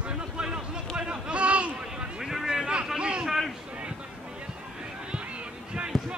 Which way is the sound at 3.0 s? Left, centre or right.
Right.